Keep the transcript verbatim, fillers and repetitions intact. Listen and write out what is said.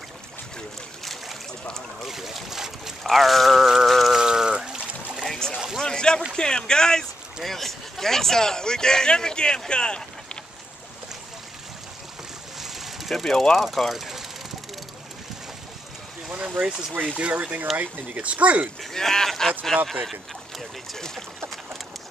Arrrr. We're on Zephyr Cam, guys. Gang sign. We gang. Zephyr Cam cut. Could be a wild card. One of them races where you do everything right and you get screwed. Yeah. That's what I'm thinking. Yeah, me too.